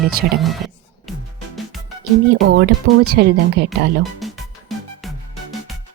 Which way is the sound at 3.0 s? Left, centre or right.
Right.